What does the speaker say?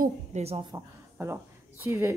Les enfants. Alors, suivez.